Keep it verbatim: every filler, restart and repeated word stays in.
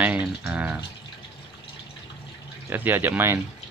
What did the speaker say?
Main. Nah, kita diajak main.